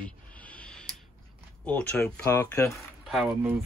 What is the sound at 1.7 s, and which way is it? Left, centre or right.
Speech, centre.